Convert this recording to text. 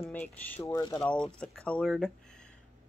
Make sure that all of the colored